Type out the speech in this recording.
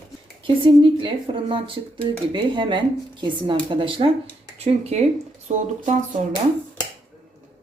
Kesinlikle fırından çıktığı gibi hemen kesin arkadaşlar. Çünkü soğuduktan sonra.